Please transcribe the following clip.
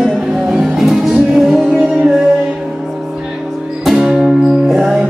It's really getting late, and I